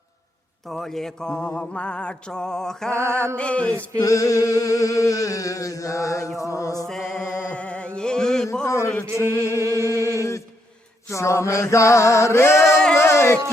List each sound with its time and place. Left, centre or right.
0.7 s mantra: centre
1.7 s a sound: centre
2.9 s music: right
3.3 s a sound: centre
4.0 s a sound: left
6.8 s mantra: centre
8.6 s male singing: left
9.5 s music: left
11.1 s male singing: left
13.0 s music: left